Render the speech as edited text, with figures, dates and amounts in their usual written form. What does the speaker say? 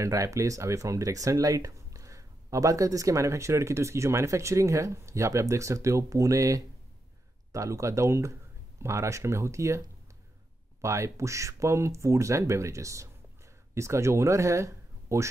And dry place away from direct sunlight. अब बात करते हैं इसके मैन्युफैक्चरर की, तो इसकी जो मैन्युफैक्चरिंग है यहाँ पे आप देख सकते हो पुणे तालुका दौंड महाराष्ट्र में होती है, by Pushpam foods and beverages. इसका जो ओनर है।